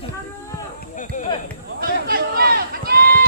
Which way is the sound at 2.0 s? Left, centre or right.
Right.